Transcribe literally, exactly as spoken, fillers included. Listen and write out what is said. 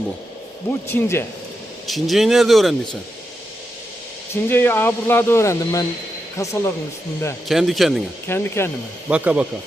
Bu? Bu Çince. Çinceyi nerede öğrendin sen? Çinceyi aha buralarda öğrendim ben, kasaların üstünde. Kendi kendine. Kendi kendime. Baka baka.